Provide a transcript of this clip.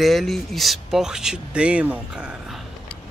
Pirelli Sport Demon, cara.